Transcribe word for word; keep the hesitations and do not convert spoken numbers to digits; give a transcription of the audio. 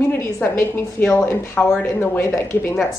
Communities that make me feel empowered in the way that giving that